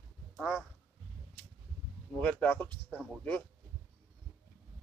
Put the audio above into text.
1، وغير بالعقل باش تفهموا، 2.